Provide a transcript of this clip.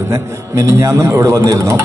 മിനിഞ്ഞാന്നും ഇവിടെ വന്നിരുന്നു.